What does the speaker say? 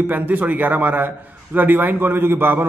35 और 11 मारा है। उसका डिवाइन कॉनवे जो कि 52।